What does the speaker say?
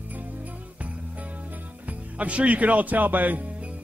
I'm sure you can all tell by